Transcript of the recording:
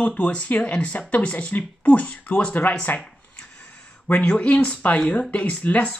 Towards here, and the septum is actually pushed towards the right side. When you inspire, there is less